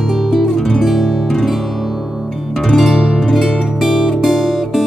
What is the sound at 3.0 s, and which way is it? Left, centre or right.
Music, centre.